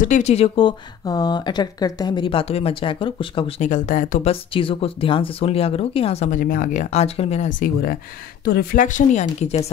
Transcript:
Positive चीज़ों को attract करते हैं। मेरी बातों में मत जाया करो, कुछ का कुछ निकलता है। तो बस चीज़ों को ध्यान से सुन लिया करो कि हाँ समझ में आ गया। आजकल मेरा ऐसे ही हो रहा है। तो रिफ्लेक्शन यानी कि जैसा।